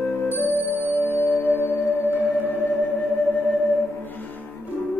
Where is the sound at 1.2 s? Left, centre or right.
Left.